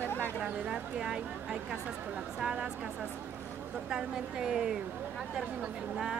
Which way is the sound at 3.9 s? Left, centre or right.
Centre.